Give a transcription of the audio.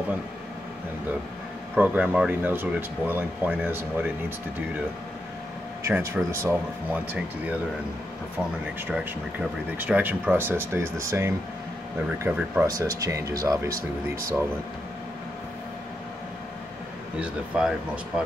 And the program already knows what its boiling point is and what it needs to do to transfer the solvent from one tank to the other and perform an extraction recovery. The extraction process stays the same. The recovery process changes obviously with each solvent. These are the five most popular.